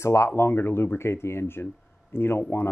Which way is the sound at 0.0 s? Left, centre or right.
Left.